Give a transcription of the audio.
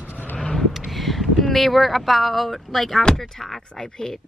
They were about, like, after tax, I paid